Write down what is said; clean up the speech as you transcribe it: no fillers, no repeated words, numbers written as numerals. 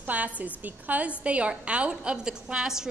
Classes, because they are out of the classroom.